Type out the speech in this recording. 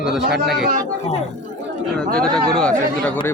কত 60 নাকি? যে দুটো গরু আছে, দুটো গরু।